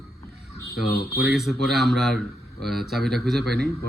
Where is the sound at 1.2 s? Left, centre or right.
Centre.